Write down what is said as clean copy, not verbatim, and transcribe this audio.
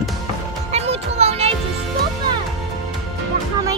Hij moet gewoon even stoppen. Dan gaan we.